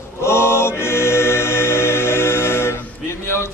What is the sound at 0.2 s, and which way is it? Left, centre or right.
Choir, left.